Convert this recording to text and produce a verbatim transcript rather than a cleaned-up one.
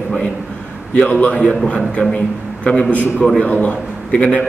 Ajma'in. Ya Allah, ya Tuhan kami, kami bersyukur ya Allah dengan.